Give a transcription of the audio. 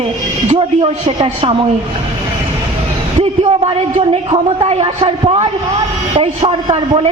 যদিও সেটা সাময়িক। তৃতীয়বারের জন্য ক্ষমতায় আসার পর এই সরকার বলে।